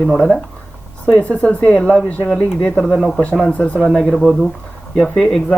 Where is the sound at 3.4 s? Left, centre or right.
Centre.